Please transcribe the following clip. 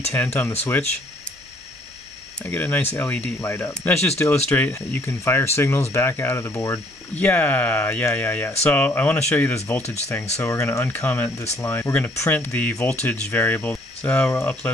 Detent on the switch. I get a nice LED light up. That's just to illustrate that you can fire signals back out of the board. Yeah. So I want to show you this voltage thing. So we're going to uncomment this line. We're going to print the voltage variable. So we'll upload